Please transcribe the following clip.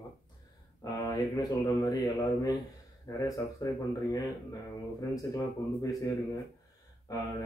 ஏற்கனவே சொல்கிற மாதிரி எல்லாருமே நிறைய சப்ஸ்கிரைப் பண்ணுறீங்க, உங்கள் ஃப்ரெண்ட்ஸுக்கெலாம் கொண்டு போய் சேருங்க.